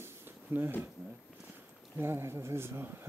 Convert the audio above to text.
Ne? Ja, das ist so.